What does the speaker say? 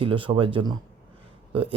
ছিল সবার জন্য। তো।